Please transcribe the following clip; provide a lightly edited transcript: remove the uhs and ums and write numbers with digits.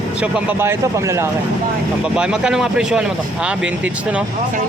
So, pambabae to, pamlalaki? Pambabae. Magkano mga presyo naman to? Ah, vintage to, no?